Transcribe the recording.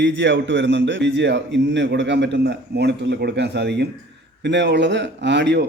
VGA out വരുന്നുണ്ട്. VGA ഇന്ന് കൊടുക്കാൻ പറ്റുന്ന മോണിറ്ററിൽ കൊടുക്കാൻ സാധിക്കും. പിന്നെ ഉള്ളത് ആഡിയോ.